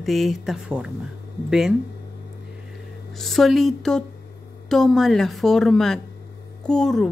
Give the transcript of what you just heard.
De esta forma, ¿ven? Solito toma la forma curva.